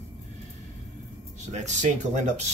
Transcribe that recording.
So that sink will end up